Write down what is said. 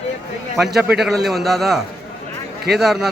ಪಂಚಪೀಠಗಳಲ್ಲಿ ಒಂದಾದ ಕೇದಾರನಾಥ.